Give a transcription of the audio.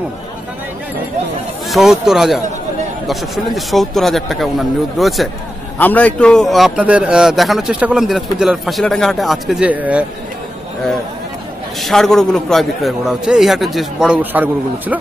70,000। দর্শক শুনলেন যে 70,000 টাকা ওনার নিয়োগ রয়েছে। আমরা একটু আপনাদের দেখানোর চেষ্টা করলাম দিনাজপুর জেলার ফাঁসিলাডাঙ্গা হাটে আজকে যে ষাঁড় গরুগুলো ক্রয় বিক্রয় করা হচ্ছে, এই হাটের যে বড় ষাঁড় গরুগুলো ছিল।